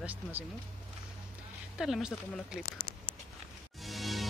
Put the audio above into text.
Μαζί μου. Τα λέμε στο επόμενο κλιπ.